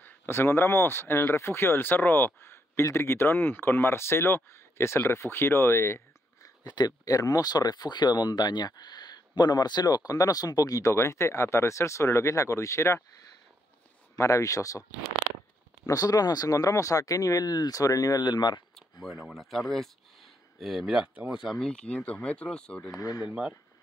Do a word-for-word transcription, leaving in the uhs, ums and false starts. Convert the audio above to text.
Nos encontramos en el refugio del Cerro Piltriquitrón con Marcelo, que es el refugiero de este hermoso refugio de montaña. Bueno, Marcelo, contanos un poquito con este atardecer sobre lo que es la cordillera. Maravilloso. Nosotros nos encontramos a qué nivel sobre el nivel del mar. Bueno, buenas tardes. Eh, mirá, estamos a mil quinientos metros sobre el nivel del mar.